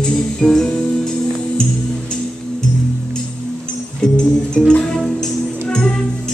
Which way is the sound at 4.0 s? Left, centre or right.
Centre.